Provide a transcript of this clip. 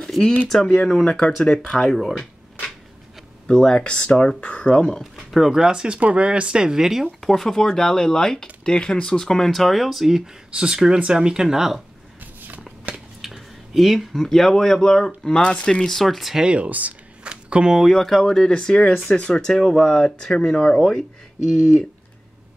Y también una carta de Pyroar. Black Star Promo. Pero gracias por ver este video. Por favor, dale like, dejen sus comentarios y suscríbanse a mi canal. Y ya voy a hablar más de mis sorteos. Como yo acabo de decir, este sorteo va a terminar hoy y